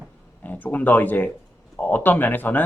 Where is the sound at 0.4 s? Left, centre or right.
Left.